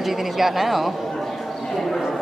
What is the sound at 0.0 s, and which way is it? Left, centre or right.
Speech, centre.